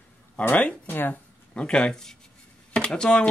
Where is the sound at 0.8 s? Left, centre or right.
Left.